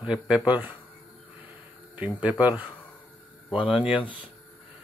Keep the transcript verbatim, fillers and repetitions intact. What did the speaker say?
Red pepper, green pepper, one onions.